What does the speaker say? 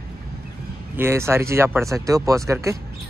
ये सारी चीज़ आप पढ़ सकते हो पॉज करके।